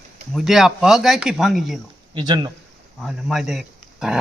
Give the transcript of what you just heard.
મુદે આ પગ અહીંથી ભાંગી ગયેલો. એ જન્નો. અને માયદે.